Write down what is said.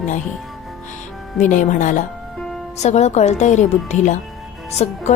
नाही. विनय म्हणाला, सगळं कळतंय रे बुद्धीला, सगळं.